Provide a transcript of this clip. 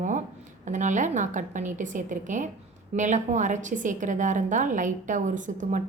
அதனால் நான் கட் பண்ணிவிட்டு சேர்த்துருக்கேன். மிளகும் அரைச்சி சேர்க்குறதா இருந்தால் லைட்டாக ஒரு சுற்று மட்டும்.